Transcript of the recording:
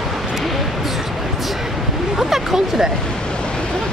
Not that cold today.